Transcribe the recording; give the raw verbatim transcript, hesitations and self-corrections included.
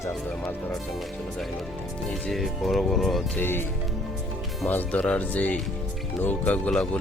জাল ধরে মাছ ধরার জন্য চলে যায় নদীতে। এই যে বড় বড় যেই মাছ ধরার যেই নৌকাগুলা।